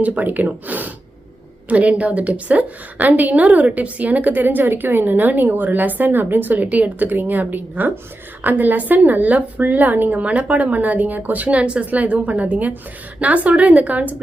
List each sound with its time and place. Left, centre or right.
0.0 s a woman's voice: right